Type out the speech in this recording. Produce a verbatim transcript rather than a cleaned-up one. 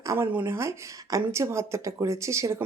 আমার মনে হয় আমি যে ভর্তাটা করেছি সেরকম।